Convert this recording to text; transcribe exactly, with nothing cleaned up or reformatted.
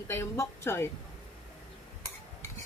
Tayong bok choy.